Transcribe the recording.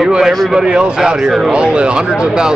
You and everybody else out here, all the hundreds of thousands.